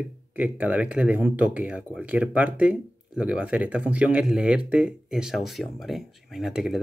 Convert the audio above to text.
Que cada vez que le des un toque a cualquier parte, lo que va a hacer esta función es leerte esa opción, ¿vale? Imagínate que le